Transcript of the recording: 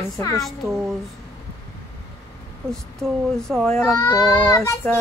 Isso é gostoso. Gostoso, ó, ela gosta.